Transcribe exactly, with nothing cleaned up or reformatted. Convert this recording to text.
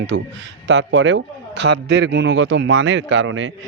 কিন্তু তারপরেও খাদ্যের গুণগত মানের কারণে।